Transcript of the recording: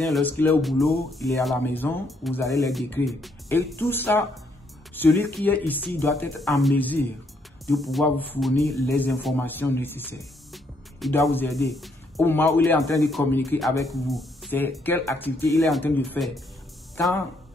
Lorsqu'il est au boulot, il est à la maison, vous allez les décrire. Et tout ça, celui qui est ici doit être en mesure de pouvoir vous fournir les informations nécessaires. Il doit vous aider. Au moment où il est en train de communiquer avec vous, c'est quelle activité il est en train de faire. Quand